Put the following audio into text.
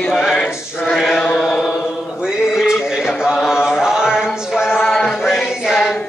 Birds trill. We take up our arms when our king and